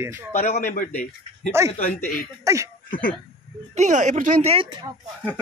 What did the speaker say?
Pareho kami birthday. Ay! April 28. Ay! Di nga, April 28?